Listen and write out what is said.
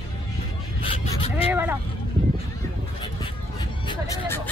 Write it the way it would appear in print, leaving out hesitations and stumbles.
देखो ये वाला।